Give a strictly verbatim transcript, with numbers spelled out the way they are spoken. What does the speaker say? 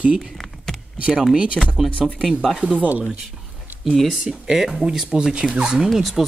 Que geralmente essa conexão fica embaixo do volante. E esse é o dispositivozinho, um dispositivo.